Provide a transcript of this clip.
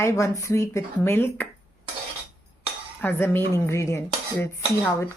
One sweet with milk as the main ingredient. Let's see how it